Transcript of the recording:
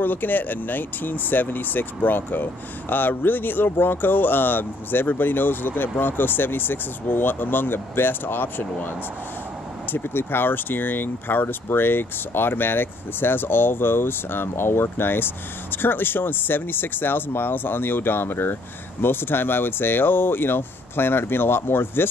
We're looking at a 1976 Bronco. Really neat little Bronco. As everybody knows, looking at Bronco 76s were among the best optioned ones. Typically power steering, power disc brakes, automatic. This has all those, all work nice. It's currently showing 76,000 miles on the odometer. Most of the time I would say, oh, you know, plan on it being a lot more. This